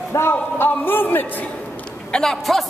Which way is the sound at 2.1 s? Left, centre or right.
Centre.